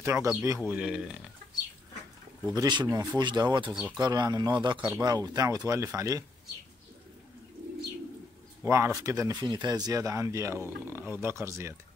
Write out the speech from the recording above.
تعجب بيه وبريشه المنفوش دهوت، وتفكروا يعني ان هو ذكر بقى وبتاع وتولف عليه، واعرف كده ان في نتاية زيادة عندي أو ذكر زيادة.